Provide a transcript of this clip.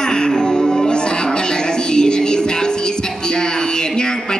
โอ้ สาวกาฬสินธุ์ อันนี้สาวศรีสะเกษ จ้า ย่างไป